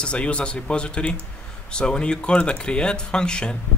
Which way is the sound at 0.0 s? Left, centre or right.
Centre.